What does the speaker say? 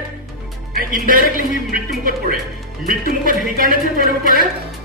Indirectly সি মৃত্যুমুখত পৰে। মৃত্যুমুখত সেইকাৰণেহে পৰিব পাৰে।